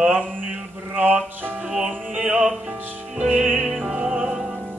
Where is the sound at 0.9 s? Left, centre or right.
Right.